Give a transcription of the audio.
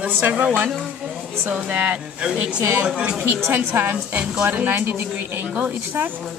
The Servo1 so that it can repeat 10 times and go at a 90-degree angle each time.